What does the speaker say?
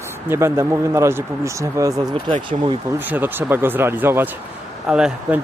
Nie będę mówił na razie publicznie, bo zazwyczaj jak się mówi publicznie, to trzeba go zrealizować, ale